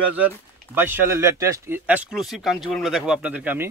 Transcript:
2022 সালের latest exclusive কাঞ্চিপুরমগুলো দেখাবো আপনাদেরকে আমি।